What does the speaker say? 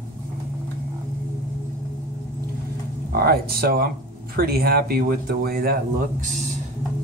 Alright, so I'm pretty happy with the way that looks.